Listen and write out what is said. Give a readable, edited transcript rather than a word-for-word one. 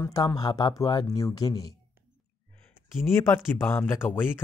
Khamtam ha Papua New Guinea. Kine pat ki bam da kawei ka.